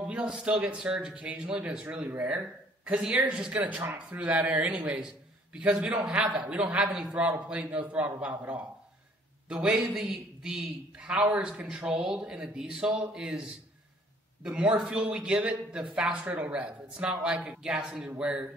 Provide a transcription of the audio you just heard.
We'll still get surge occasionally, but it's really rare because the air is just going to chomp through that air anyways, because we don't have that. We don't have any throttle plate, no throttle valve at all. The way the power is controlled in a diesel is the more fuel we give it, the faster it'll rev. It's not like a gas engine where